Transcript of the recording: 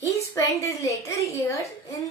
He spent his later years in